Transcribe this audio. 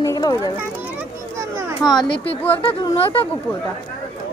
নিয়ে গেলে হয়ে যাবে। হ্যাঁ, লিপি পু একটা, টুনু একটা, গুপু একটা।